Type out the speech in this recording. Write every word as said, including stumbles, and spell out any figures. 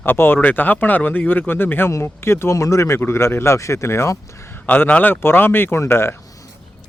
அப்போ அவருடைய தகப்பனார் வந்து இவருக்கு வந்து மிக முக்கியத்துவம், முன்னுரிமை கொடுக்குறாரு எல்லா விஷயத்துலையும். அதனால் பொறாமை கொண்ட